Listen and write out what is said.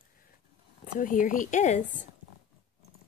So here he is.